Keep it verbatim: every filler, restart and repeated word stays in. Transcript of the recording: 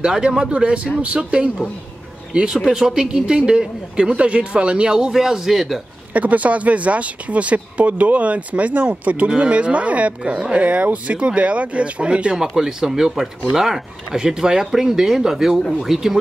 Amadurece no seu tempo. Isso o pessoal tem que entender, porque muita gente fala, minha uva é azeda. É que o pessoal às vezes acha que você podou antes, mas não, foi tudo não, na mesma época. Mesma época. É o ciclo dela que é, é diferente. Como eu tenho uma coleção meu particular, a gente vai aprendendo a ver o, o ritmo.